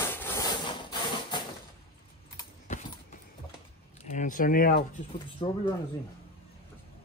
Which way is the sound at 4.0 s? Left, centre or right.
Left.